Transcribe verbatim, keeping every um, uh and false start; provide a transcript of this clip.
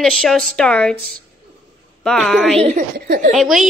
The show starts. Bye. Hey, wait.